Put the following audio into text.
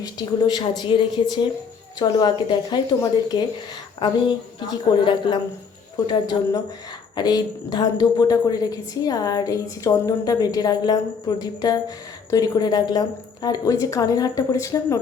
মিষ্টিগুলো সাজিয়ে রেখেছে। চলো আগে দেখাই তোমাদেরকে আমি কী কী করে রাখলাম ফোটার জন্য। আর এই ধান দুব্বোটা করে রেখেছি, আর এই যে চন্দনটা বেটে রাখলাম, প্রদীপটা তৈরি করে রাখলাম, আর ওই যে কানের হারটা পরেছিলাম না।